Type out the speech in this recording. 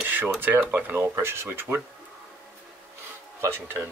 Shorts out like an oil pressure switch would. Flashing turns.